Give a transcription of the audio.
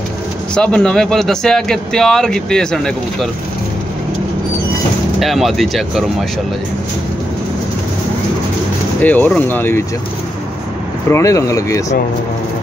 سب نویں پر دسیا کہ تیار کیتے سن کبوتر۔ ایہہ مادی چیک کرو ماشاءاللہ جی۔ ایہہ ہور رنگاں دے وچ، پرانے رنگ لگے اس۔